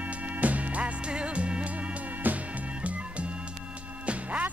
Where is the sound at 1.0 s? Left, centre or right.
Right.